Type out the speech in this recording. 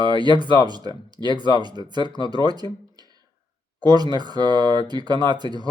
Як завжди, цирк на дроті. Кожних кільканадцять